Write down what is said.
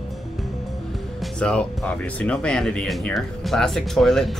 So obviously no vanity in here. Plastic toilet.